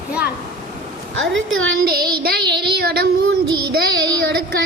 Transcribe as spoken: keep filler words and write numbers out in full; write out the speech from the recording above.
அடுத்து வந்து இதான் எலியோட மூஞ்சி, இதான் எலியோட கண்.